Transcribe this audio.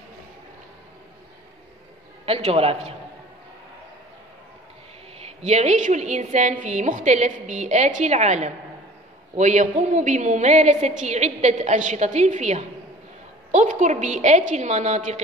الجغرافيا. يعيش الإنسان في مختلف بيئات العالم ويقوم بممارسة عدة أنشطة فيها. اذكر بيئات المناطق.